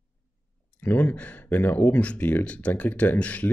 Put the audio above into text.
Nun, wenn er oben spielt, dann kriegt er im